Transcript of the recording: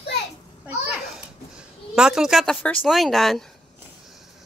Like that. Malcolm's got the first line done.